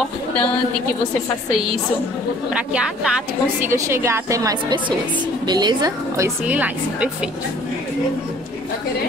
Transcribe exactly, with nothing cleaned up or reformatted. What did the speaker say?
Importante que você faça isso para que a Tati consiga chegar até mais pessoas, beleza? Olha esse lilás, perfeito.